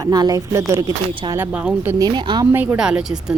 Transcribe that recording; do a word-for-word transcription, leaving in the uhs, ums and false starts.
నా లైఫ్లో దొరికితే చాలా బాగుంటుంది అని ఆ అమ్మాయి కూడా ఆలోచిస్తుంది.